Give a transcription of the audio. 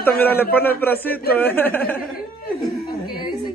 Mira, le pone el bracito.